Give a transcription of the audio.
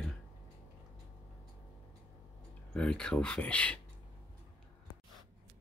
Very cool fish.